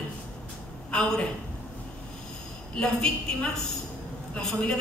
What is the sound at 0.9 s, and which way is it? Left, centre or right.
Speech, centre.